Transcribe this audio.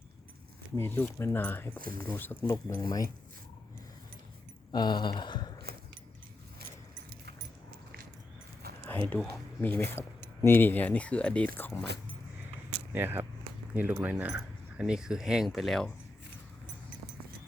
มีลูกมะนาวให้ผมดูสักลูกหนึ่งไหม ให้ดูมีไหมครับ นี่เนี่ยนี่คืออดีตของมัน เนี่ยครับ นี่ลูกน้อยนา อันนี้คือแห้งไปแล้ว